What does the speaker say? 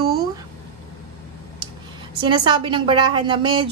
Sinasabi ng baraha na medyo